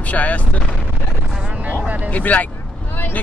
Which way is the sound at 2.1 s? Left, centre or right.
Left.